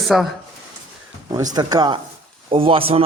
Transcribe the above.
Ось така у вас вона.